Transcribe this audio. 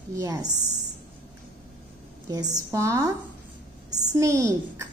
S. S for snake.